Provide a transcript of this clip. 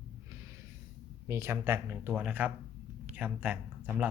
มีแคมแต่ง1ตัวนะครับ แคมแต่งสำหรับ